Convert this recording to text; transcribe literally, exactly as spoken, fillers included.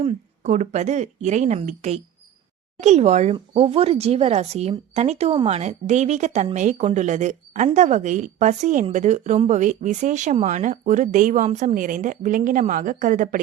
கொடுப்பது இறை நம்பிக்கை. உலகில் வாழும் ஒவ்வொரு ஜீவராசியும் தனித்துவமான தெய்வீக தன்மையை கொண்டுள்ளது. அந்த வகையில் பசு என்பது ரொம்பவே விசேஷமான ஒரு தெய்வாம்சம் நிறைந்த விலங்கினமாக கருதப்படுகிறது.